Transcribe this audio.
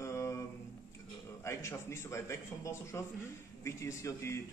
Eigenschaften nicht so weit weg vom Wasserstoff. Wichtig ist hier die